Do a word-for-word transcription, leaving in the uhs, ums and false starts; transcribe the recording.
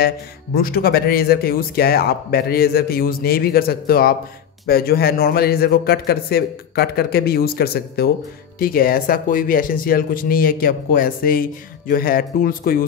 ब्रूस्टो का battery eraser का use किया है। आप बैटरी इरेजर का यूज़ नहीं भी कर सकते हो, आप जो है नॉर्मल इरेजर को कट कर से कट करके भी यूज़ कर सकते हो, ठीक है। ऐसा कोई भी एसेंशियल कुछ नहीं है कि आपको ऐसे ही जो है टूल्स को यूज़।